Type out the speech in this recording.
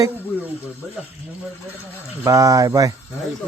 Bye bye.